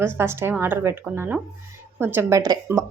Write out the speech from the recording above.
First time order పెట్టుకున్నాను, కొంచెం బెటరే.